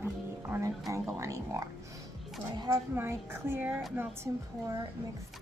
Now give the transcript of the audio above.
Be on an angle anymore. So I have my clear melt and pour mixed.